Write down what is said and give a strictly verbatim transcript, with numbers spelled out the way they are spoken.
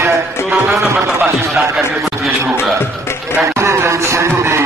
کہ اوہ دو نمبر توں پاسے سٹارٹ کر کے کشتیاں شروع کرا۔